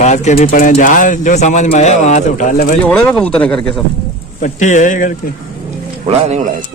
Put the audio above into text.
हाथ के भी पड़े हैं, जहाँ जो समझ में आया वहाँ से उठा ले भाई। ये उड़े हुए कबूतर है घर के सब, पट्टी है घर के। उड़ा नहीं उड़ा।